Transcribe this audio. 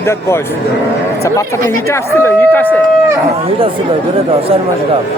দাঁত বয়স। আচ্ছা, বাচ্চাটা হিটে আসছিল? হিট আসে? হিট ছিল, ঘুরে দাও, 4 মাস গাব।